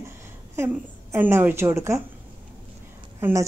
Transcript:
എണ്ണ ഒഴിച്ചു കൊടുക്കാം. എണ്ണ.